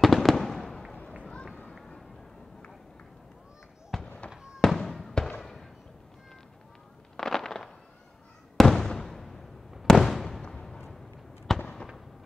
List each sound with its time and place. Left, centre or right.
0.0 s fireworks: centre
1.5 s run: left
3.9 s fireworks: centre
7.2 s fireworks: centre
8.5 s a sound: centre
9.8 s fireworks: centre
10.5 s a sound: centre
11.5 s fireworks: centre